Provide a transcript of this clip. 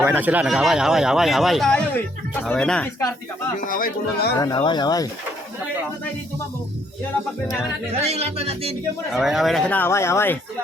Away na sila, nag-away, away, away, away. Away na. Yung away, bulong. Ayan, away, away. Away, away na sila, away, away.